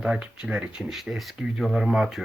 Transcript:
Takipçiler için işte eski videolarımı atıyorum.